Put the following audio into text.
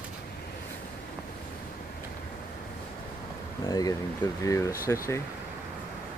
Now you're getting a good view of the city.